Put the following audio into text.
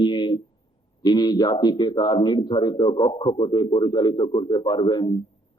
নিয়ে তিনি জাতিকে তার নির্ধারিত কক্ষপথে পরিচালিত করতে পারবেন।